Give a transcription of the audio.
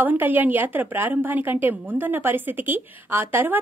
పవన్ కళ్యాణ్ యాత్ర ప్రారంభానికంటే ముందున్న పరిస్థితికి ఆ తర్వాత.